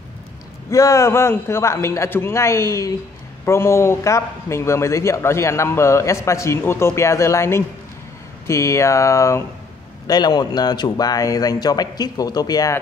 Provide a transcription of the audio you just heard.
Yeah, vâng, thưa các bạn, mình đã trúng ngay promo card mình vừa mới giới thiệu, đó chính là number S39 Utopia The Lightning. Thì đây là một chủ bài dành cho package của Utopia.